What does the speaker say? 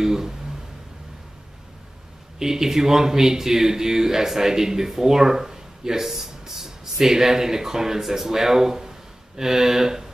If you want me to do as I did before, just say that in the comments as well.